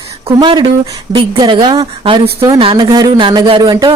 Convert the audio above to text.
కుమారుడు బిగ్గరగా అరుస్తూ నాన్నగారు నాన్నగారు అంటూ.